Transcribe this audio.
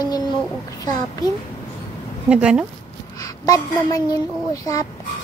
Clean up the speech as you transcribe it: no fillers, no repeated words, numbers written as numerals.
Yun mo usapin. Nag-ano? Bad naman yun usap.